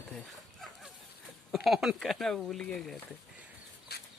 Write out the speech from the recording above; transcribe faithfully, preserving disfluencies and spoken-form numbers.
थे। ऑन करना भूल ही गए थे।